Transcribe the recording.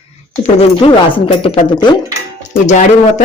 ఇప్పుడు దీనికి వాసన కట్టే పద్ధతి. ఈ జాడీ మూత.